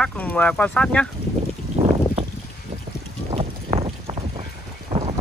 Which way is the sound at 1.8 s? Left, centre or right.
Centre.